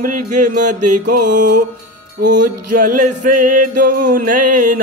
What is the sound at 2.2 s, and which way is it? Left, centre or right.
Music, right.